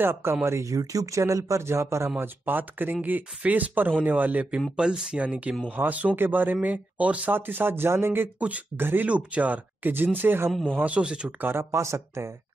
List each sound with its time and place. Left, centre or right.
0.0 s speech: right
4.5 s speech: centre; by 8.3 s right
8.4 s speech: right
10.8 s speech: centre
11.4 s speech: right